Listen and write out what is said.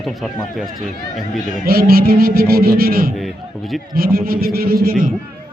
প্রথম শট মারতে আসছে MB 11 হয়ে অভিজিৎ, অপরদিকে করছে রিঙ্কু।